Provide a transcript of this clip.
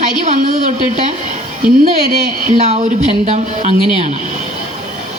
ഹരി വന്നത് തൊട്ടിട്ട് ഇന്ന് വരെ ഉള്ള ആ ഒരു ബന്ധം അങ്ങനെയാണ്.